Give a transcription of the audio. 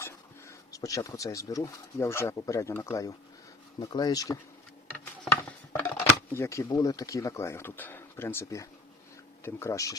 Спочатку цей зберу. Я вже попередньо наклею наклеєчки. Які були, такі наклею. Тут, в принципі, тим краще.